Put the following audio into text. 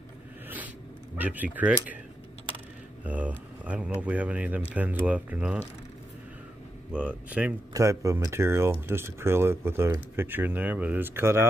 Gypsy Crick. I don't know if we have any of them pens left or not. But same type of material, just acrylic with a picture in there, but it is cut out.